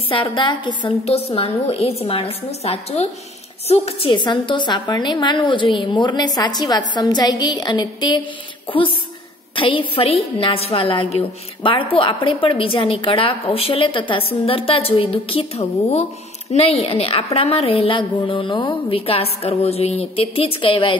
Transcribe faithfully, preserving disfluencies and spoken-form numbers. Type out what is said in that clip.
શારદા, કે સંતોષ માનવો એ જ માણસનું સાચું સુખ છે. સંતોષ આપણને માનવો જોઈએ. મોરને સાચી વાત સમજાઈ ગઈ અને તે ખુશ થઈ ફરી નાચવા લાગ્યો. બાળકો, આપણે પણ બીજાની કળા, કૌશલ્ય તથા સુંદરતા જોઈ દુઃખી થવું નહીં અને આપણામાં રહેલા ગુણોનો વિકાસ કરવો જોઈએ. તેથી જ કહેવાય.